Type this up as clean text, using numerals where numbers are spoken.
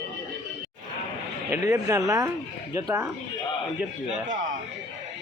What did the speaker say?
ఎట్లా చెప్పినారా జత? అని చెప్తివా?